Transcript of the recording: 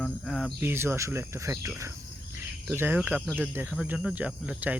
কারণ বীজও আসলে একটা ফ্যাক্টর। তো যাই হোক, আপনাদের দেখানোর জন্য যে আপনারা চাই।